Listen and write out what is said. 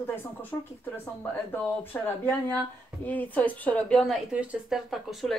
Tutaj są koszulki, które są do przerabiania i co jest przerobione i tu jeszcze sterta koszulek.